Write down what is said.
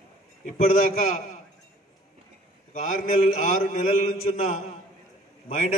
ఇప్పటిదాకా ఒక 6 నెలల నుంచి ఉన్న మైనర్.